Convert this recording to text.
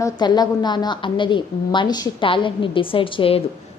తెల్లగున్నానో అన్నది మనిషి టాలెంట్ని డిసైడ్ చేయదు.